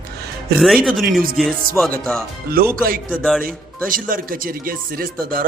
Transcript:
ರೈತ ಧ್ವನಿ ನ್ಯೂಸ್ಗೆ ಸ್ವಾಗತ. ಲೋಕಾಯುಕ್ತ ದಾಳಿ, ತಹಶೀಲ್ದಾರ್ ಕಚೇರಿಗೆ ಶಿರಸ್ತದಾರ.